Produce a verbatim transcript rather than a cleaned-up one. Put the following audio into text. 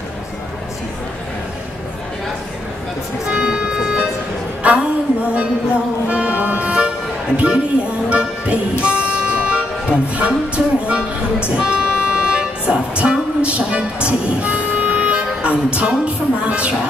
I'm a lone wolf, a beauty and a beast, both hunter and hunted, soft tongue and sharp teeth. I'm toned from my trap.